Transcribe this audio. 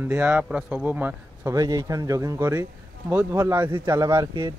ସନ୍ଧ୍ୟା ପୁରା ସଭେ ଯାଇଛନ୍ ଜଗିଂ କରି। ବହୁତ ଭଲ୍ ଲାଗ୍ସି ଚାଲବାର୍ କେ।